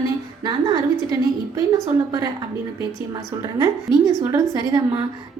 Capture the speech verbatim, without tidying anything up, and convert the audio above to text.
நான் தான் அறிவிச்சிட்டேனே, இப்போ என்ன சொல்ல போற அப்படின்னு பேச்சியம்மா சொல்கிறாங்க. நீங்கள் சொல்கிறது சரிதாம்மா.